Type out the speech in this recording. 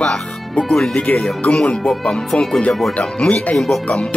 Baax, bëggoon liggéeyam, gëmoon boppam, fonk njabootam, muy ay mbokkam.